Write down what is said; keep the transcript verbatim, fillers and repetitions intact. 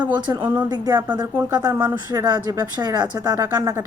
বলছেন, অন্য দিক দিয়ে আপনাদের কলকাতার মানুষেরা যে ব্যবসায়ীরা আছে তারা কান্নাকাটি।